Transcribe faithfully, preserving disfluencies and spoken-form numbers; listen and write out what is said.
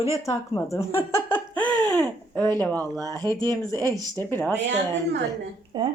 Kolye takmadım. Öyle vallahi. Hediyemizi eh işte biraz beğendi. Beğendin mi anne? He?